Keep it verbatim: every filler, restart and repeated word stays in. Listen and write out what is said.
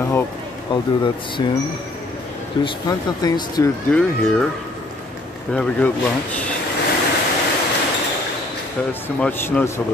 I hope I'll do that soon. There's plenty of things to do here. We have a good lunch. There's too much noise over.